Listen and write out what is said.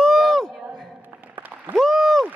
Love you. Woo!